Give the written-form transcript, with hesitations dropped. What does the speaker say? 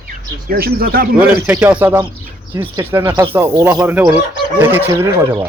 Ya şimdi zaten bunları Böyle bir teke alsa adam, kilis keçilerine kalsa oğlakları ne olur? Teke çevirir mi acaba?